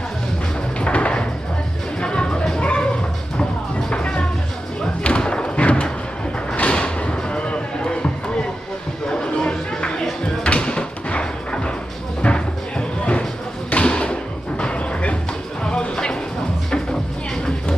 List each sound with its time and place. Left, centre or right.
0.7 s a sound: left
2.0 s music: left
2.6 s a sound: left
3.9 s music: left
5.0 s thump: left
6.7 s a sound: left
10.2 s music: left
13.7 s thump: left
14.6 s music: left